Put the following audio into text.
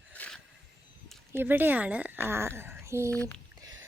ഇവിടെയാണ് ഈ.